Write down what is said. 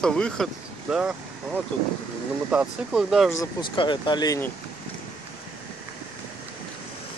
Выход, да. Вот тут на мотоциклах даже запускают оленей.